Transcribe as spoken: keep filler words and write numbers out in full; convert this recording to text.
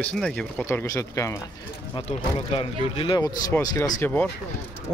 Shundaki bir qator ko'rsatib qo'yaman. Motor holatlarini ko'rdinglar, o'ttiz foiz kraska bor.